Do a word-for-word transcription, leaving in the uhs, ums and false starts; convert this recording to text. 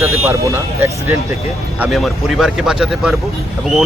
বাঁচাতে পারবো না অ্যাক্সিডেন্ট থেকে, আমি আমার পরিবারকে বাঁচাতে পারবো এবং।